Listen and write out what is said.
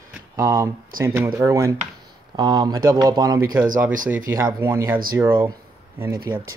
Same thing with Erwin. I double up on them because obviously if you have one, you have zero, and if you have two,